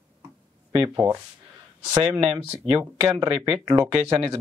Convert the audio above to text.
P4. Same names you can repeat, location is